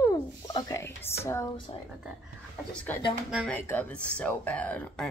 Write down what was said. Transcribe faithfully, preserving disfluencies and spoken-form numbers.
Okay, so sorry about that. I just got done with my makeup. It's so bad.